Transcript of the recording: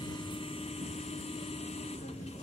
(no speech)